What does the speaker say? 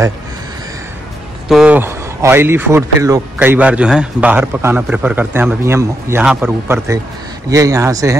है। तो oily food फिर लोग कई बार जो है बाहर पकाना प्रेफर करते हैं। अभी हम यहाँ पर ऊपर थे, ये यहाँ से है।